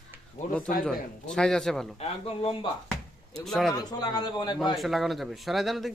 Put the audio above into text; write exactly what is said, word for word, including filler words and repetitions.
নতুন গরুর size জন দেখেন, গরু সাইজ আছে ভালো। একদম লম্বা, এগুলা সরা দেন। মাংস লাগা যাবে অনেক ভাই। মাংস লাগানো যাবে। সরাই দেন ওদিক।